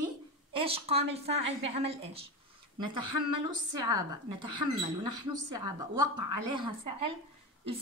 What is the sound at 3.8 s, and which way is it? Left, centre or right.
Speech, centre.